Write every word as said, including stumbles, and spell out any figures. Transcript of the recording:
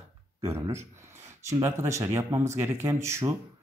görünür. Şimdi arkadaşlar yapmamız gereken şu.